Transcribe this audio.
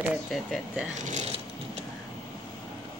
对对对对。